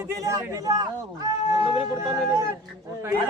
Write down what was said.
दिल्या दिल्या.